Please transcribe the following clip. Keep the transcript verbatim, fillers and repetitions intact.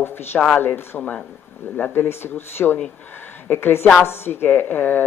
Ufficiale, insomma, delle istituzioni ecclesiastiche. Eh,